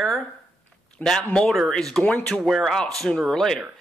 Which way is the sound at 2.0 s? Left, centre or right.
Left.